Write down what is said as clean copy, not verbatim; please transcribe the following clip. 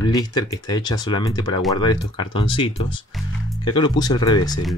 Blister que está hecha solamente para guardar estos cartoncitos. Que acá lo puse al revés, el